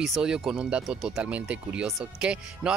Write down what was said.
Episodio con un dato totalmente curioso que no